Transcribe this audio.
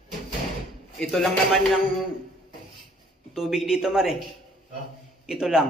Ito lang naman ng tubig dito, Mare. Ha? Ito lang.